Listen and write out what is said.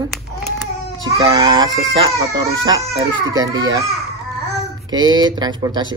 Jika sesak atau rusak harus diganti ya. Oke, transportasi.